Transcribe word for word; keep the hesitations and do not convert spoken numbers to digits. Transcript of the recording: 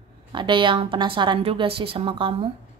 Ada yang penasaran juga sih sama kamu.